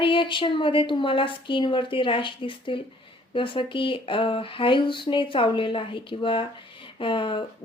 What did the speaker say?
रिॲक्शनमध्ये तुम्हाला स्किनवरती रॅश दिसतील, जसं की हाईव्सने चावलेलं आहे किंवा.